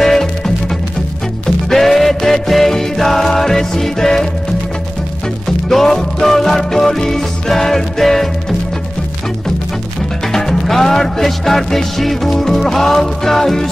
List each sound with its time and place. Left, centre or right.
0.0 s music: centre
1.7 s music: centre
5.7 s music: centre
10.3 s music: centre